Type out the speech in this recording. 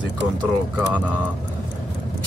Kontrolka na.